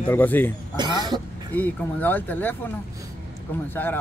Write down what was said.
Algo así. Ajá. Y como andaba el teléfono, comencé a grabar.